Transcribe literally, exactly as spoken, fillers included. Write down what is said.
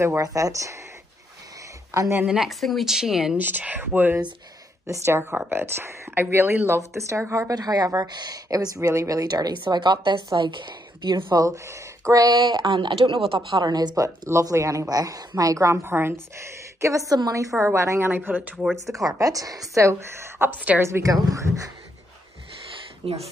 So worth it. And then the next thing we changed was the stair carpet. I really loved the stair carpet. However, it was really, really dirty. So I got this like beautiful grey, and I don't know what that pattern is, but lovely anyway. My grandparents give us some money for our wedding and I put it towards the carpet. So upstairs we go. Your